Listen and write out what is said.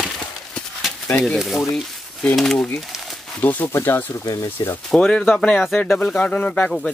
Packing पूरी same ही होगी, 250 रुपये में सिर्फ। कोरियर तो अपने यहाँ से डबल कार्टून में पैक होकर।